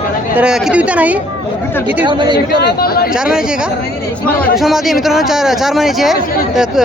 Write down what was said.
तर किती विता नाही? किती? 4 महिन्याची आहे का? उस्मानाबादी आहे मित्रांनो, 4 महिन्याची आहे. तर.